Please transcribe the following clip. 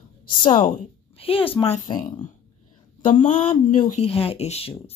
So here's my thing. The mom knew he had issues.